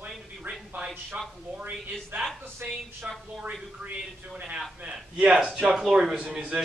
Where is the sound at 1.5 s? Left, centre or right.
Right.